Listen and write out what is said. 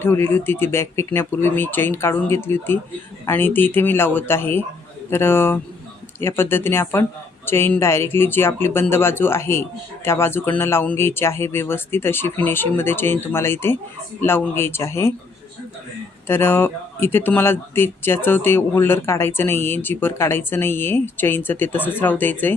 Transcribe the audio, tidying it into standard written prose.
ठेवलेली होती ती बॅग फेकण्यापूर्वी मी चैन काढून घेतली होती आणि ती इथे मी लावत आहे. तर या पद्धतीने आपण चैन डायरेक्टली जी आपली बंद बाजू आहे त्या बाजूकडनं लावून घ्यायची आहे. व्यवस्थित अशी फिनिशिंगमध्ये चैन तुम्हाला इथे लावून घ्यायची आहे. तर इथे तुम्हाला ते ज्याचं ते होल्डर काढायचं नाही आहे, जिपर काढायचं नाही आहे, चैनचं ते तसंच राहू द्यायचं आहे.